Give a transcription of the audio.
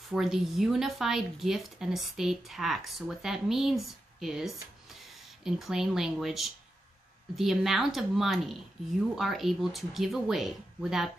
For the unified gift and estate tax. So what that means is, in plain language, the amount of money you are able to give away without